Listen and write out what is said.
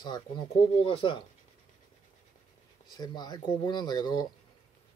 さあ、この工房がさ、狭い工房なんだけど。